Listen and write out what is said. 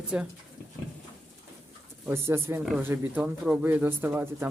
Ось ця свинка вже бетон пробує доставати. Там.